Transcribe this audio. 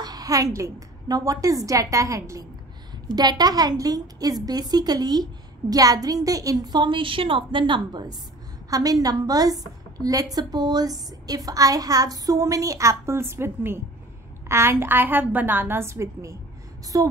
Handling. Now what is data handling? Data handling is basically gathering the information of the numbers. हमें numbers, let's suppose if I have so many apples with me and I have bananas with me. So